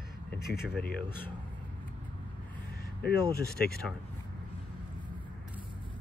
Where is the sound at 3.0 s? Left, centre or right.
Left.